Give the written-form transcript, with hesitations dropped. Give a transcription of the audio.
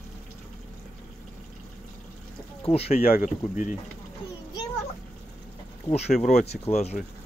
Кушай ягодку, бери. Кушай, в ротик ложи.